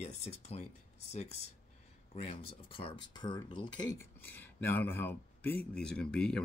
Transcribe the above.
Yeah, 6.6 grams of carbs per little cake. Now, I don't know how big these are going to be.